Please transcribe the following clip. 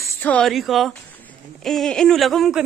Storico. E nulla, comunque.